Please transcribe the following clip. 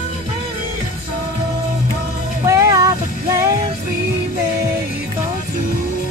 Where are the plans we make or two?